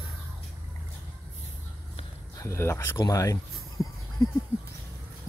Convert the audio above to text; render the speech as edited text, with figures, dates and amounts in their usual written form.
Lalakas kumain.